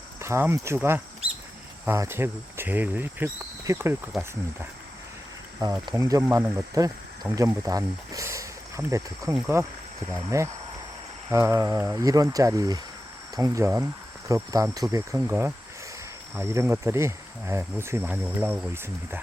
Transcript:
다음 주가 제일 피크일 것 같습니다. 동전 많은 것들, 동전보다 한 배 더 큰 거, 그 다음에 1원짜리 동전, 그것보다 한 2배 큰 거, 이런 것들이 무수히 많이 올라오고 있습니다.